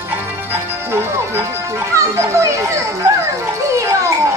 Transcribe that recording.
他不会是更了。